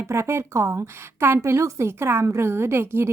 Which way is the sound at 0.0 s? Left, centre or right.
Right.